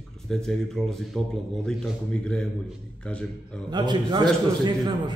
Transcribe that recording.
Kroz te cevi prolazi topla voda i tako mi grejemo ljudi. Kažem, znači, gas kroz njih ne može.